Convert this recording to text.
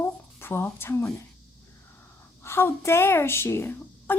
부엌 창문을. How dare she? 아니,